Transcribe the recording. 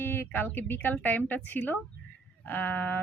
কালকে বিকাল টাইমটা ছিল।